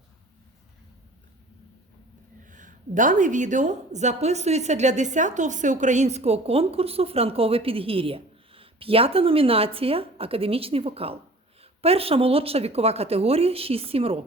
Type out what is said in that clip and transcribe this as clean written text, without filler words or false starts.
Дане відео записується для 10-го всеукраїнського конкурсу «Франкове Підгір'я». П'ята номінація «Академічний вокал». Перша молодша вікова категорія 6-7 років.